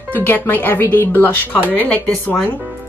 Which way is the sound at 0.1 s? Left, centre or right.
Left.